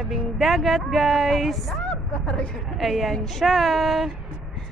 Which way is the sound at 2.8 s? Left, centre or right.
Centre.